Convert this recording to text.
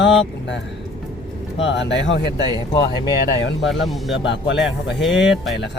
อกนะ เพราะอันใดเฮาเฮ็ดได้ให้พ่อให้แม่ได้มันบ่ลำเหนือบากกว่าแรงเฮาก็เฮ็ดไปล่ะคร